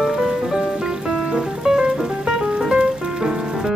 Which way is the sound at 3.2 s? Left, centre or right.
Centre.